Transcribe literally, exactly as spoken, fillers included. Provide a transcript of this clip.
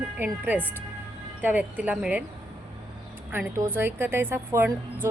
Interest त्या व्यक्तीला मिळेल आणि तो जो एक त्याचा फंड जो.